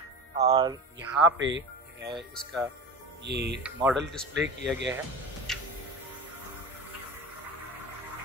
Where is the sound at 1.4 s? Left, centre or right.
Right.